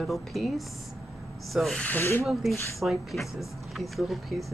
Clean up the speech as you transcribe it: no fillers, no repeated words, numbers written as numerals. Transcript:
Middle piece. So let me move these slight pieces, these little pieces.